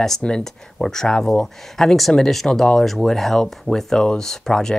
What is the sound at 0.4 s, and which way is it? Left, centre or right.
Speech, centre.